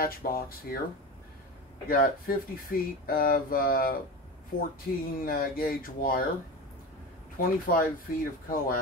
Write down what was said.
Matchbox here. We got 50 feet of 14 gauge wire, 25 feet of coax.